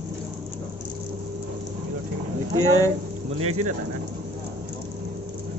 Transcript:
देखिए। बूंदी ऐसी रहता है ना।